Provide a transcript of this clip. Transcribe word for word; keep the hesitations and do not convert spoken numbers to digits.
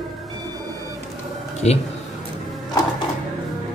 Okay.